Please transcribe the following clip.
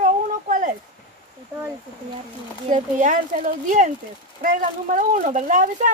Uno, ¿cuál es? Cepillarse los dientes. Regla número 1, ¿verdad, Vicente?